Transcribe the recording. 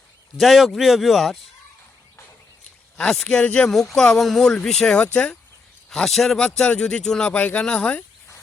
যাই হোক প্রিয় ভিউয়ার্স, আজকের যে মুখ্য এবং মূল বিষয় হচ্ছে হাঁসের বাচ্চার যদি চুনা পায়খানা হয়।